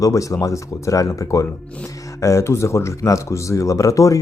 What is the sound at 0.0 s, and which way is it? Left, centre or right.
Speech, left.